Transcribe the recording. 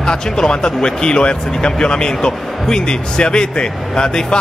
A 192 kHz di campionamento. Quindi se avete dei